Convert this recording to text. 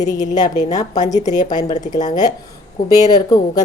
திரி இல்லை அப்படின்னா பஞ்சு திரியை பயன்படுத்திக்கலாங்க. குபேரருக்கு உகந்த.